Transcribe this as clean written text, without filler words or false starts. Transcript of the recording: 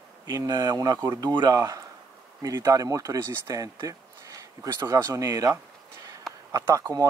In una cordura militare molto resistente, in questo caso nera, attacco